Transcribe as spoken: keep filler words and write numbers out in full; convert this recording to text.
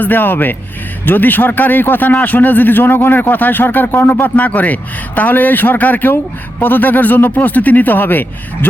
দেওয়া হবে। যদি সরকার এই কথা না শুনে, যদি জনগণের কথায় সরকার কর্ণপাত না করে, তাহলে এই সরকারকেও পদত্যাগের জন্য প্রস্তুতি নিতে হবে।